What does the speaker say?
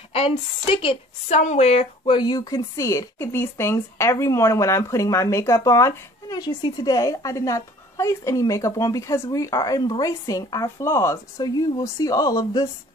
And stick it somewhere where you can see it. Look at these things every morning when I'm putting my makeup on. And as you see today, I did not place any makeup on because we are embracing our flaws. So you will see all of this.